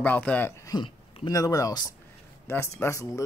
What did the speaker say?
About that. But what else? That's.